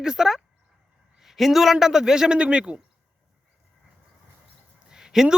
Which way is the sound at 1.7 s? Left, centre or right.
Centre.